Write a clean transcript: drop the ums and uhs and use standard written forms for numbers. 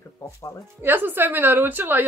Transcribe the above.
Pohvale. Ja sam sebi naručila.